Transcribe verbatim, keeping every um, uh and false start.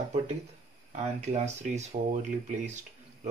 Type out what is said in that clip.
Upper teeth, and class three is forwardly placed.